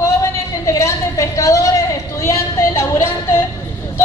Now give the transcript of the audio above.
Jóvenes, gente grande, pescadores, estudiantes, laburantes.